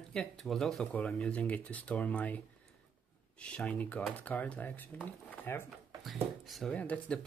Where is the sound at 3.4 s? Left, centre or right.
Left.